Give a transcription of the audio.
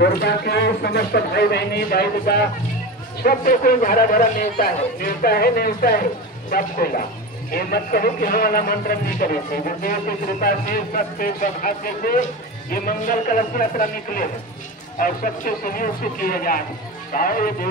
कोरबा के समस्त भाई बहनी, भाई दादा, सबको कोई भरा भरा न्योता है, न्योता है, न्योता है सबको ला। ये मत कहो कि हम वाला मंत्र नहीं करे थे। गुरुदेव की कृपा से, सबके सौभाग्य से ये मंगल कलश यात्रा निकले है और सबके सहयोग से किए जाए। ये।